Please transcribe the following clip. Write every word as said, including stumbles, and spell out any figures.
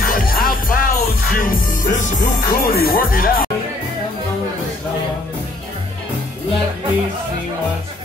I found you, Miss New Cootie, work it out. Among the stars, let me see what's.